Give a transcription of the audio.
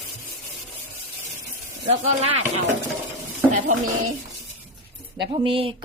แล้วก็ราดเอา แต่พอมี